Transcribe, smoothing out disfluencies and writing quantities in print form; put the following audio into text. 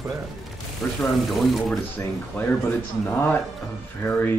First round going over to Saint Clair, but it's not a very